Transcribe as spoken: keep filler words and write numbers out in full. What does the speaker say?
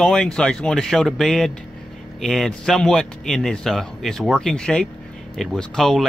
Going, so I just want to show the bed and somewhat in its uh, its working shape. It was cold.